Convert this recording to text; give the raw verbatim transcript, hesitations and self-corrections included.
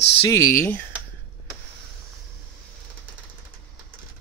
See.